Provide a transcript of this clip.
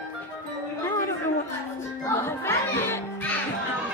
Now I don't know what. Well, I found it.